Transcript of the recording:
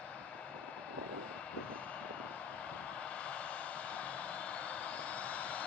(no speech)